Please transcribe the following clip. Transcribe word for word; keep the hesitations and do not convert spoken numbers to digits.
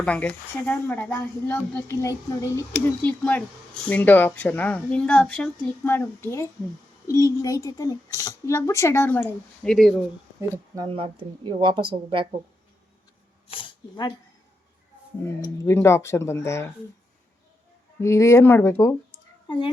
ನನಗೆ. Shut down ಮಾಡೋದಾ? ಇಲ್ಲಿ ಹೋಗ್ಬೇಕಿಲ್ಲ, ಐತ್ ನೋಡಿ ಇಲ್ಲಿ. ಇದನ್ನ ಕ್ಲಿಕ್ ಮಾಡು. ವಿಂಡೋ ಆಪ್ಷನಾ? Window option click ಮಾಡ್ಬಿಟ್ಟು ಇಲ್ಲಿ ಹಿಂಗೈತೆ ತಾನೆ, ಇಲ್ಲಿ ಹೋಗ್ಬಿಟ್ಟು ಶಟ್ ಡೌನ್ ಮಾಡೋದು. ಇರು ಇರು ಇರು, ನಾನು ಮಾಡ್ತೀನಿ. ಈಗ ವಾಪಸ್ ಹೋಗು, ಬ್ಯಾಕ್ ಹೋಗು. ಮಾಡು. ಹ್ಞೂ, ವಿಂಡೋ ಆಪ್ಷನ್ ಬಂದೆ. ಇಲ್ಲಿ ಏನು ಮಾಡಬೇಕು? ಅಲ್ಲಿ.